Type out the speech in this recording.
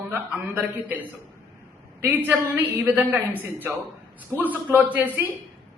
ఉందో అందరికీ తెలుసు. టీచర్లని ఈ విధంగా హింసించావు, స్కూల్స్ క్లోజ్ చేసి.